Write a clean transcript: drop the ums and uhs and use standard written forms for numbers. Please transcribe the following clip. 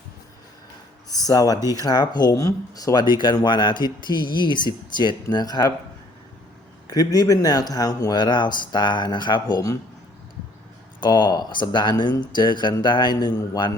สวัสดีครับผม สวัสดีกันวันอาทิตย์ที่ 27 นะครับ คลิปนี้เป็นแนวทางหวยลาวสตาร์นะครับผม ก็สัปดาห์นึงเจอกันได้ 1 วัน